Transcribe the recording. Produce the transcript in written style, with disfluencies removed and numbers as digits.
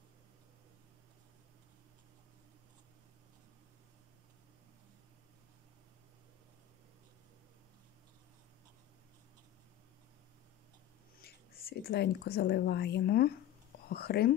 Світленько заливаємо охрим.